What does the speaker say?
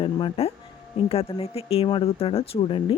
అనమాట. ఇంకా అతనైతే ఏం అడుగుతాడో చూడండి.